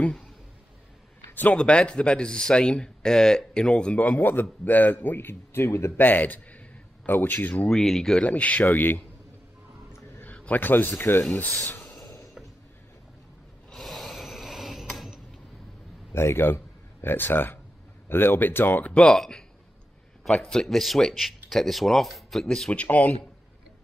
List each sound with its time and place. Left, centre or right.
1.3 s speech: left
1.6 s speech: centre; by 5.9 s left
5.9 s speech: left
7.7 s speech: centre
8.2 s speech: centre
10.2 s a sound: left
10.6 s speech: left
11.6 s a sound: left
13.7 s a sound: centre
16.1 s speech: left
19.0 s speech: centre
20.5 s speech: centre
22.5 s speech: centre